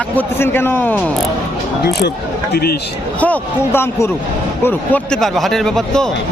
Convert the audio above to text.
করতেছেন কেন? 230। হোক, কোন দাম করুক করুক, করতে পারবে, হাটের ব্যাপার তো।